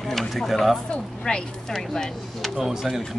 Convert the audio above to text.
You want to take that off? So bright. Sorry, bud. Oh, it's not going to come.